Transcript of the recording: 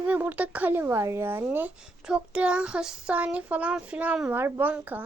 Ve burada kale var yani. Çok da hastane falan filan var. Banka.